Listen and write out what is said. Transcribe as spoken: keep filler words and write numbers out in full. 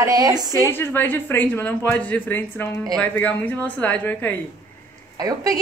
Parece. O skate vai de frente, mas não pode ir de frente, senão É. vai pegar muita velocidade e vai cair. Aí eu peguei.